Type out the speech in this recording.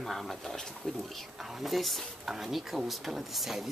Mama došla kod njih. A onda je Anika uspela da sedi.